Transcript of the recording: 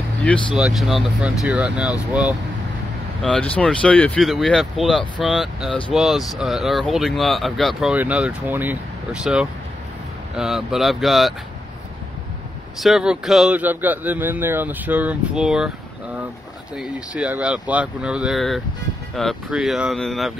Used selection on the Frontier right now as well. I just wanted to show you a few that we have pulled out front, as well as at our holding lot. I've got probably another 20 or so, but I've got several colors. I've got them in there on the showroom floor. I think you see I've got a black one over there, pre-owned, and then I've